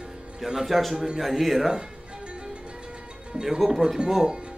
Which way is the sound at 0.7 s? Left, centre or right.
Centre.